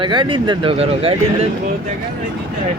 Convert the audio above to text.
ગાડી ધંધો કરો, ગાડી ધંધો.